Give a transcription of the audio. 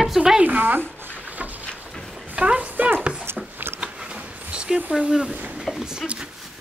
Steps away, Mom. 5 steps. Just gonna pour a little bit.